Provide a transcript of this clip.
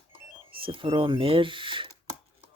0 11.